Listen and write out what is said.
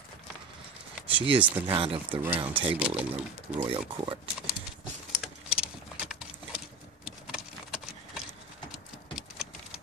She is the Knight of the Round Table in the royal court.